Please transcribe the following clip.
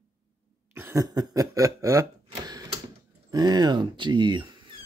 Well, gee.